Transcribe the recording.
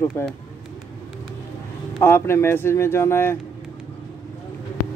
रुपये। आपने मैसेज में जाना है।